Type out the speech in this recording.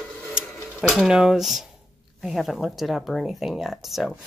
But who knows? I haven't looked it up or anything yet. So.